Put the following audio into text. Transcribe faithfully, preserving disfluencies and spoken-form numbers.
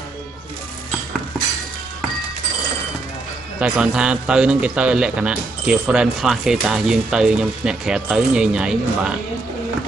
តែគ្រាន់ថាទៅហ្នឹងគេទៅលក្ខណៈគេ friend ខ្លះគេតាយើងទៅខ្ញុំអ្នកក្រៅទៅញ៉ៃញ៉ៃបាទ។